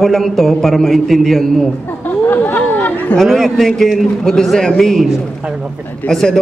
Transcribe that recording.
Ko lang to para maintindihan mo. I know you're thinking, what does that mean? I said,